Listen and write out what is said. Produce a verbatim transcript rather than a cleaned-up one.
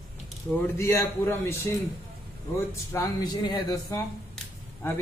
तोड़ दिया पूरा मशीन, बहुत स्ट्रांग मशीन है दोस्तों।